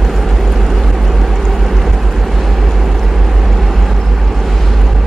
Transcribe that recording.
(no speech)